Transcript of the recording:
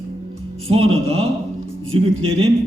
Sonra da zübüklerin.